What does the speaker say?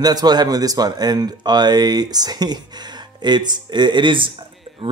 And that's what happened with this one. And I see it is